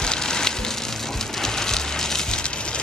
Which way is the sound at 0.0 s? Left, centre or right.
Centre.